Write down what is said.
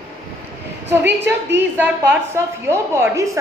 So which of these are parts of your body?